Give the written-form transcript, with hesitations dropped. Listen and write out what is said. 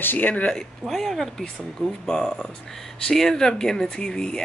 She ended up, why y'all gotta be some goofballs? She ended up getting the TV.